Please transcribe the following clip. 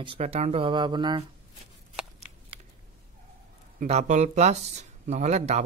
Next পেটাৰ্ণটো হ'ব আপোনাৰ double plus নহ'লে ডাবল।